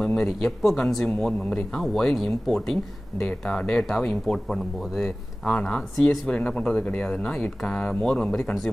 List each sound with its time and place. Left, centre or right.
0.0 s speech: centre